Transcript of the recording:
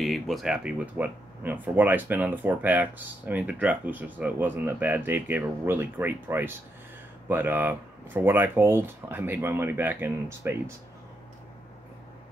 Was happy with what, you know, for what I spent on the 4 packs. I mean, the draft boosters, that wasn't that bad. Dave gave a really great price. But for what I pulled, I made my money back in spades.